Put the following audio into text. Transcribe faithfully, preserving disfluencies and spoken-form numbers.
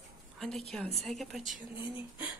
Olha aqui, ó. Segue a patinha dele.